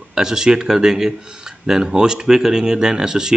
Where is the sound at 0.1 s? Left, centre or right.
Centre.